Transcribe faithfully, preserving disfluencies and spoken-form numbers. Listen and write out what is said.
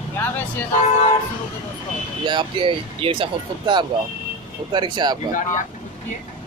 यहाँ पे छः सात सौ आठ सौ रुपये रोज का होता है। ये आपकी ये रिक्शा खुद खुद का है आपका? खुद का रिक्शा है आपका? गाड़ी आपकी खुद की है?